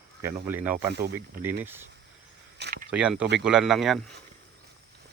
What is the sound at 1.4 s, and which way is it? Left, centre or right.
Speech, centre.